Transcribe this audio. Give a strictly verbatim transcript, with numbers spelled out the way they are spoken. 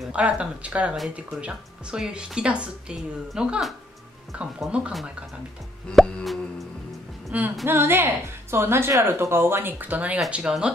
新たな力が出てくるじゃん。そういう引き出すっていうのが漢方の考え方みたい。うーん。うん、なので、そう、ナチュラルとかオーガニックと何が違うの。